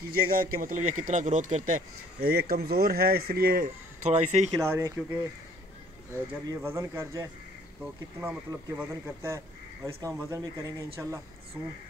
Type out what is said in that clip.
कीजिएगा कि मतलब ये कितना ग्रोथ करता है। ये कमज़ोर है इसलिए थोड़ा इसे ही खिला रहे हैं, क्योंकि जब ये वज़न कर जाए तो कितना मतलब कि वज़न करता है। और इसका हम वज़न भी करेंगे इंशाल्लाह सून।